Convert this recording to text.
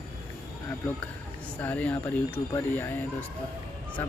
आप लोग सारे यहाँ पर यूट्यूबर ही आए हैं दोस्तों, सब।